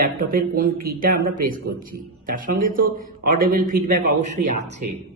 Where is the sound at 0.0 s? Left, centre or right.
Right.